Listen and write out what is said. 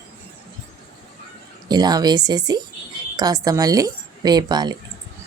ఇలా వేసేసి కాస్త మళ్ళీ వేపాలి.